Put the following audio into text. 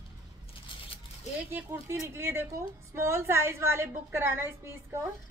एक ये कुर्ती निकली है देखो, स्मॉल साइज वाले बुक कराना इस पीस को।